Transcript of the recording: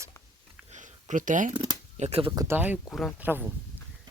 Про те, як я викидаю курам траву.